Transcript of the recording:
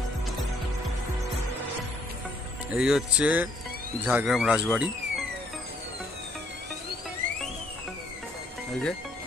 এই হচ্ছে ঝাড়গ্রাম রাজবাড়ি। এই যে।